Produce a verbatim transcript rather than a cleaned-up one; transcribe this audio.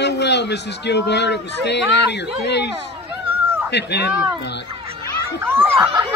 Well, Missus Gilbart, it was staying out of your face. And then not.